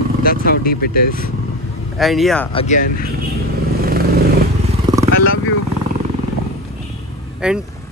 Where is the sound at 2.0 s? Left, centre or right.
Centre.